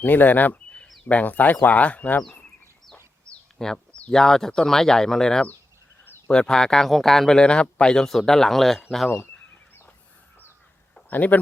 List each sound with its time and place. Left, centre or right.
0.0 s speech: left
2.9 s bird: centre
4.1 s speech: centre
11.1 s speech: left